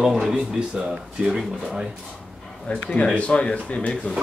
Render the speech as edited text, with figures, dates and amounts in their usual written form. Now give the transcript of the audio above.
Long already, this tearing of the eye? I think I saw yesterday, maybe.